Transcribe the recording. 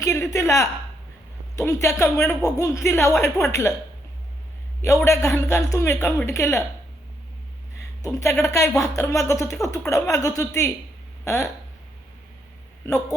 केली तिला. तुमच्या कमेंट बघून तिला वाईट वाटलं. एवढ्या घाणघाण तुम्ही कमेंट केलं. तुमच्याकडे काय भाकर मागत होती का तुकडा मागत होती? नको.